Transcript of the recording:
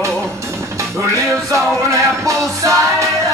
Who lives on apple cider.